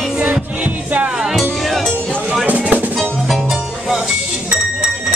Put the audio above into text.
Jesus.